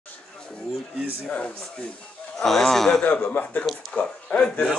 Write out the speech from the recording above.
Wool easy from skin. دابا ما حدك مفكر.